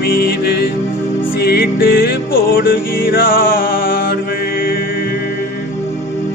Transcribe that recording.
மீது சீட்டு போடுகிறார்கள்.